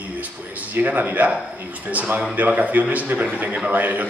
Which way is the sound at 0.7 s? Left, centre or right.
Right.